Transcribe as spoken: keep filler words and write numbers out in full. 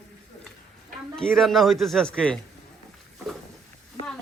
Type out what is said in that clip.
কি রান্না হইতেছে আজকে?